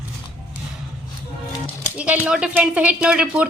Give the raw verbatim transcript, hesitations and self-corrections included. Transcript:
ಈಗ ಇಲ್ಲಿ ನೋಡ್ರಿ ಫ್ರೆಂಡ್ಸ್, ಹಿಟ್ಟು ನೋಡ್ರಿ ಪೂರ್ತಿ.